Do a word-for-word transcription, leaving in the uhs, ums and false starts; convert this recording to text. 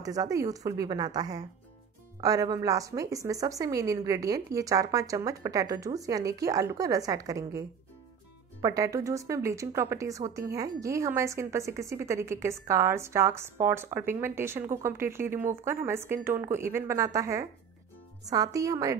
ही ज़्यादा यूथफुल भी बनाता है। और अब हम लास्ट में इसमें सबसे मेन इंग्रेडिएंट ये चार पाँच चम्मच पोटैटो जूस यानी कि आलू का रस ऐड करेंगे। पोटैटो जूस में ब्लीचिंग प्रॉपर्टीज़ होती हैं। ये हमारे स्किन पर से किसी भी तरीके के scars, dark spots और पिगमेंटेशन को कम्प्लीटली रिमूव कर हमारे स्किन टोन को इवन बनाता है। साथ ही हमारे।